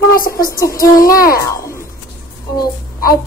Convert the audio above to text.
What am I supposed to do now? I mean, I